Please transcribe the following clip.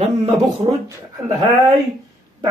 لما بخرج على هاي.